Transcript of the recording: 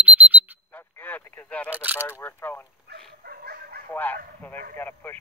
That's good because that other bird we're throwing flat, so they've got to push.